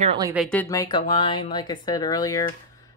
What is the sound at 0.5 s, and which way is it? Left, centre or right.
Speech, centre.